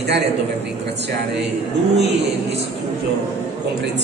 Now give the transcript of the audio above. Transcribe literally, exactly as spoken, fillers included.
Italia a dover ringraziare lui e l'Istituto Comprensivo.